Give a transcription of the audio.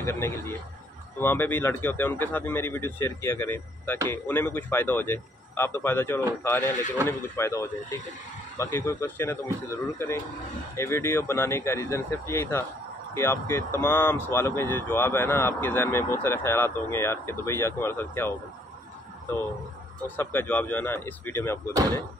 करने के लिए, तो वहाँ पे भी लड़के होते हैं, उनके साथ भी मेरी वीडियो शेयर किया करें ताकि उन्हें भी कुछ फ़ायदा हो जाए। आप तो फ़ायदा चलो उठा रहे हैं, लेकिन उन्हें भी कुछ फ़ायदा हो जाए, ठीक है। बाकी कोई क्वेश्चन है तो मुझसे ज़रूर करें। ये वीडियो बनाने का रीज़न सिर्फ यही था कि आपके तमाम सवालों के जो जवाब है ना, आपके जहन में बहुत सारे ख़यालात होंगे यार कि दुबई जाकर हमारे साथ क्या होगा, तो उस सब का जवाब जो है ना इस वीडियो में आपको मैंने।